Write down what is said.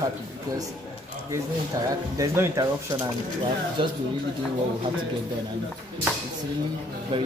Happy because there's no interruption, and we have just been really doing what we have to get done, and it's really very.